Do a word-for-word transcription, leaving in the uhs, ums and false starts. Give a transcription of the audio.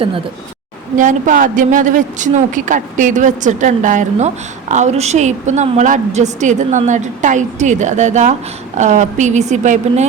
കിട്ടുന്നത്. ഞാനിപ്പോൾ ആദ്യമേ അത് വെച്ച് നോക്കി കട്ട് ചെയ്ത് വെച്ചിട്ടുണ്ടായിരുന്നു. ആ ഒരു ഷേപ്പ് നമ്മൾ അഡ്ജസ്റ്റ് ചെയ്ത് നന്നായിട്ട് ടൈറ്റ് ചെയ്ത്, അതായത് ആ P V C പൈപ്പിന്.